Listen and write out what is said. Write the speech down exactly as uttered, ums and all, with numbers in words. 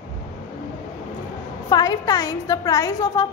Five times the price of a.